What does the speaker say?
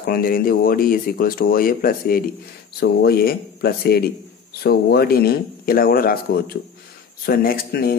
జరిగింది. OD is equals to OA plus AD. So OA plus AD. So ఓడిని ఇలా కూడా రాసుకోవచ్చు. సో నెక్స్ట్ నేను.